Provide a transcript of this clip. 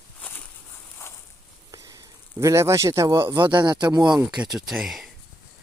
Wylewa się ta woda na tą łąkę tutaj.